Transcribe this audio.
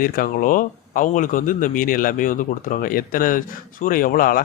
இருக்காங்களோ அவங்களுக்கு வந்து இந்த மீன் எல்லாமே வந்து கொடுத்துருவாங்க. எத்தனை சூறை எவ்வளோ அழகாக.